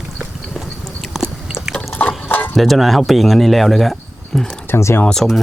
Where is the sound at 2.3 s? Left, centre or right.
Left.